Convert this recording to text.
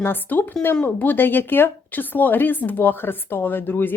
Наступним буде яке число? Різдво Христове, друзі.